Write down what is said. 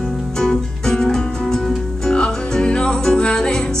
Oh no,